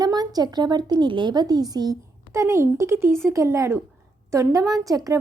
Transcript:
తొండమాన్ చక్రవర్తిని లేవదీసి తన ఇంటికి తీసుకెళ్లాడు. తొండమాన్.